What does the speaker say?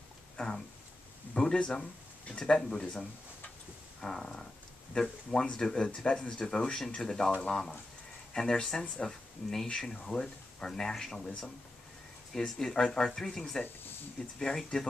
Buddhism, Tibetan Buddhism, Tibetans' devotion to the Dalai Lama, and their sense of nationhood or nationalism are three things that it's very difficult.